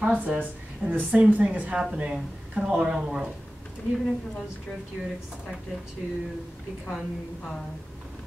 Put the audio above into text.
Process, and the same thing is happening kind of all around the world. But even if it was drift, you would expect it to become